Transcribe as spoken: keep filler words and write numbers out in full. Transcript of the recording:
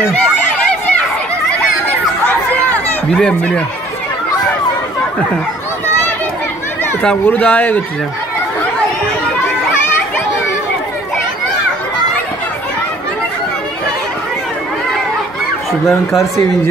Biliyorum biliyorum. Tamam, Uludağ'a götüreceğim. Şunların kar sevinci.